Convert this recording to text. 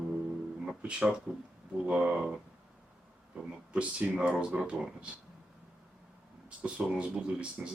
На початку була, певно, постійна роздратованість. Стосовно збудливість не